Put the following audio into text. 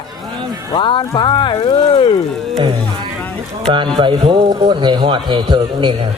หว่านไป เออ หว่านไปพู้นให้ฮอดให้ถึงนี่แหละ